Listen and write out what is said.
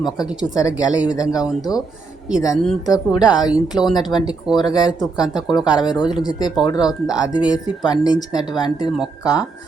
మొక్కకి చూసారా గెల ఏ విధంగా ఉందో. ఇదంతా కూడా ఇంట్లో ఉన్నటువంటి కూరగాయల తుక్కు అంతా కూడా ఒక 60 రోజుల నుంచి పౌడర్ అవుతుంది. అది వేసి పండించినటువంటి మొక్క.